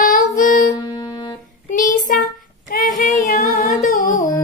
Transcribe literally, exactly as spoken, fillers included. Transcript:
निसा कह यादो।